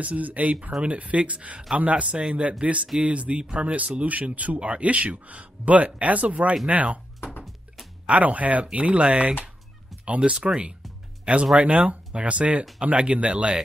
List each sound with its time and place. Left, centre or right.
0.0 s speech: right
7.4 s music: centre
8.1 s speech: right